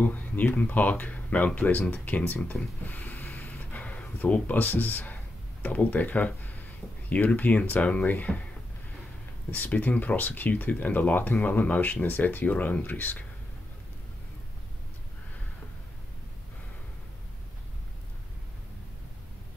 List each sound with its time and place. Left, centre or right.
0.0 s speech: left
9.5 s speech: left